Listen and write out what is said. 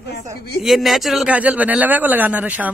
ये नेचुरल काजल बने लवे को लगाना रहा शाम।